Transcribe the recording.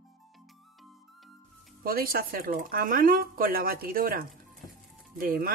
Podéis hacerlo a mano con la batidora de